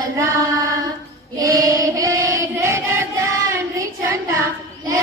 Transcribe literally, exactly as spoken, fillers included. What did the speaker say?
రా. A hey greater than rich అంట.